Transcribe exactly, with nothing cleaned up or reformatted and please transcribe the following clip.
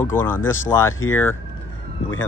Going on this lot here, and we have